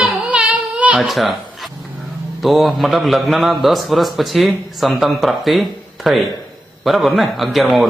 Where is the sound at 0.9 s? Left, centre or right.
Centre.